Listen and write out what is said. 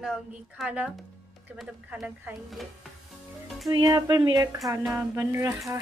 बनाऊंगी खाना, उसके बाद हम खाना खाएंगे। तो यहाँ पर मेरा खाना बन रहा।